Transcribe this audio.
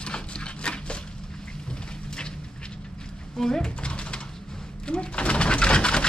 Over here. Come here.